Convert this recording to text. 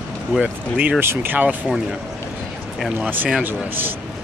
With leaders from California and Los Angeles.